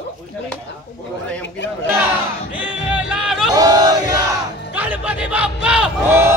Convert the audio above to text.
Ganpati Bappa.